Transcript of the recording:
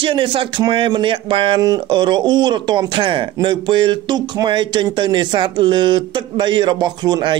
ជានេសាទខ្មែរម្នាក់បានរអ៊ូរទាំថា នៅពេលទូកខ្មែរចេញទៅនេសាទលើទឹកដីរបស់ខ្លួនឯង។